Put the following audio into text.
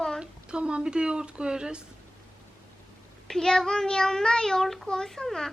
Tamam, bir de yoğurt koyarız. Pilavın yanına yoğurt koysana.